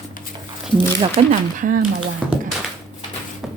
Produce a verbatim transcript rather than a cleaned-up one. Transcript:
ทีนี้เราก็นำผ้ามาวางค่ะ